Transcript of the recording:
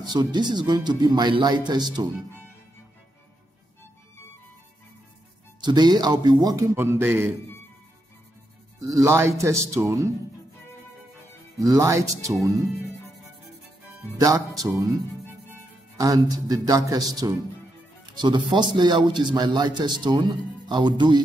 So this is going to be my lightest tone. Today I'll be working on the lightest tone, light tone, dark tone, and the darkest tone. So the first layer, which is my lightest tone, I will do it.